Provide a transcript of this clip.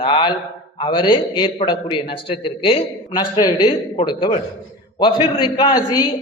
அவர் ஏற்படக்கூடிய நஷ்டத்திற்கு நஷ்ட ஈடு கொடுக்க வேண்டும். வஃபிர் ரிகாசி.